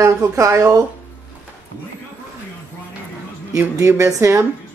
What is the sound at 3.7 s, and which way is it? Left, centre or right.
Speech, right.